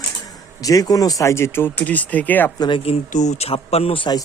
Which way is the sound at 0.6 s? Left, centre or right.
Left.